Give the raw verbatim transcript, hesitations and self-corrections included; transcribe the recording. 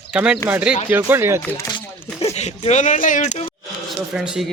Comment ಮಾಡಿರಿ, ತಿಳ್ಕೊಂಡು ಹೇಳ್ತೀನಿ. ಸೊ ಫ್ರೆಂಡ್ಸ್, ಈಗ.